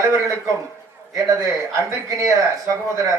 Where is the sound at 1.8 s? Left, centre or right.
Right.